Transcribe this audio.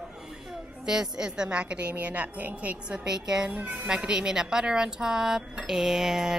This is the macadamia nut pancakes with bacon, macadamia nut butter on top, and